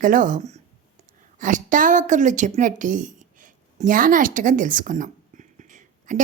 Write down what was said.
అష్టావక్రులు చెప్పినట్టు జ్ఞానాష్టకం తెలుసుకున్నాం. అంటే.